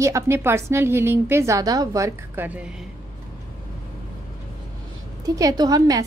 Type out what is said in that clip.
ये अपने personal healing पे ज़्यादा वर्क कर रहे हैं। ठीक है, तो हम।